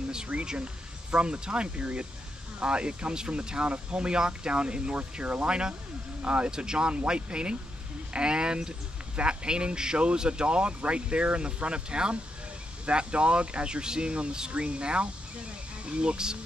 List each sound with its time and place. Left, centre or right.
0.3 s speech: right
5.2 s speech: right
5.5 s speech: right
6.2 s speech: right
6.5 s speech: right